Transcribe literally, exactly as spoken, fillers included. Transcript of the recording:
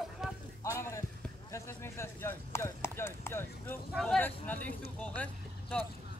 Anna maar rechts. Rechts, rechts, links, rechts. Juist, juist, juist, juist. Rol rechts, naar links toe, rol rechts. Tak.